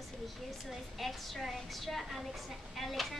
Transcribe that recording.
To be here, so it's extra, extra, Alexander.